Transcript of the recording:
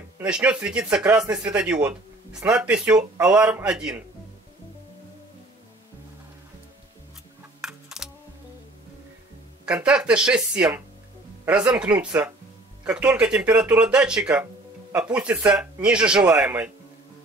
Начнет светиться красный светодиод с надписью «Аларм 1». Контакты 6-7 разомкнутся, как только температура датчика опустится ниже желаемой.